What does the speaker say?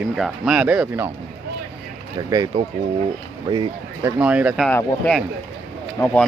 นกะมาเด้อพี่น้อง อยากได้ตัวผู้ไปจักหน่อยราคาบ่แพง เนาะพอ